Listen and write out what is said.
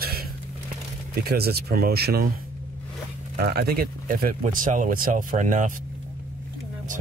Because it's promotional. I think if it would sell, it would sell for enough.